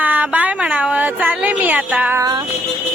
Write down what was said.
Bye म्हणावं, चालले मी आता.